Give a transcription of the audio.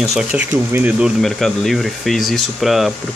Só que acho que o vendedor do Mercado Livre fez isso por